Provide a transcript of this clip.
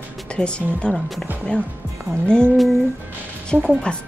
드레싱은 따로 안 뿌렸고요. 이거는 심쿵 파스타.